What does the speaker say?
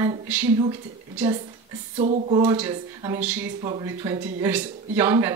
And she looked just so gorgeous. I mean, she's probably 20 years younger.